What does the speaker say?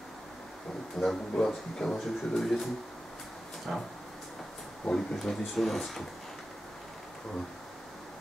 Na googlácký kameře už je to vidět líp. Jo. Líp než na té slovenské.